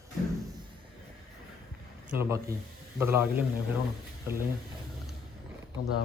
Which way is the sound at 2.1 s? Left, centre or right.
Centre.